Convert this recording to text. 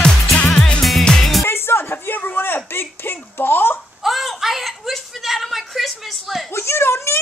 Hey son, have you ever wanted a big pink ball? Oh, I wished for that on my Christmas list. Well, you don't need